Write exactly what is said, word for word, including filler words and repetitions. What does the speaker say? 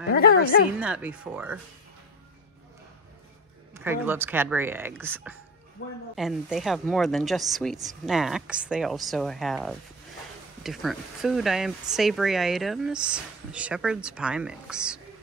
I've never seen that before. Craig loves Cadbury eggs. And they have more than just sweet snacks. They also have different food items, savory items, shepherd's pie mix.